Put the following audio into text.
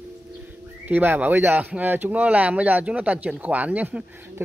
Thì bà bảo bây giờ chúng nó làm, bây giờ chúng nó toàn chuyển khoản nhưng.